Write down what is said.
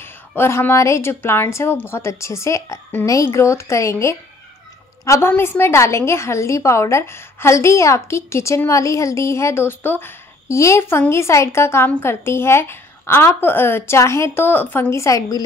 और हमारे जो प्लांट्स हैं वो बहुत अच्छे से नई ग्रोथ करेंगे। अब हम इसमें डालेंगे हल्दी पाउडर। हल्दी आपकी किचन वाली हल्दी है दोस्तों, ये फंगीसाइड का काम करती है। आप चाहें तो फंगीसाइड भी।